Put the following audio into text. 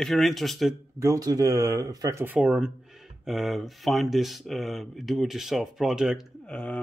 If you're interested, go to the Fractel forum, find this do-it-yourself project.